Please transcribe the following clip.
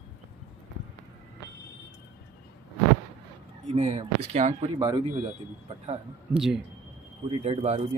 इन्हें इसकी आंख पूरी बारूदी हो जाती है, पट्ठा है ना जी, पूरी डेड बारूदी।